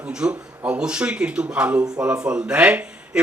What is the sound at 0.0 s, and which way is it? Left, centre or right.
Speech, centre.